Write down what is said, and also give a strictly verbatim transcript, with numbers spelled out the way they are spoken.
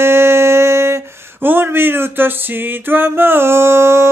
Un minuto sin tu amor.